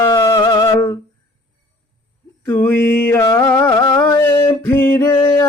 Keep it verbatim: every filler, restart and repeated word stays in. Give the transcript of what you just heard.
তুই আয় ফিরে।